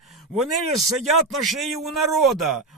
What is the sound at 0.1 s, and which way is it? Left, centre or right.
A man's voice, centre.